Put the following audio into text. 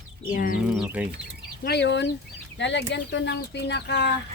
Yan. Okay. Ngayon, lalagyan to ng pinaka